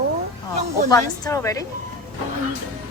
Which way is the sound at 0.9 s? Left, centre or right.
Centre.